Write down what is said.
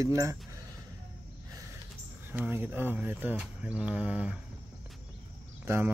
Na. Oh, ito, may mga tama.